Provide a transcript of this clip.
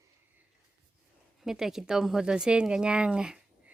มีแต่ขี้ตมโฮโตเซนกันย่างไง